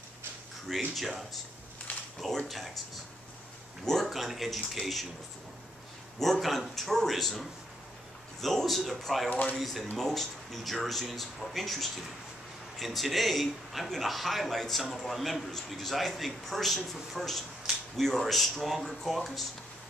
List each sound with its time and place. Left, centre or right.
0.7 s a man's voice: centre
1.9 s a sound: left
2.2 s a man's voice: centre
3.8 s a man's voice: centre
6.1 s a man's voice: centre
9.3 s speech: left
9.6 s a man's voice: centre